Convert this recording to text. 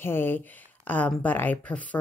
But I prefer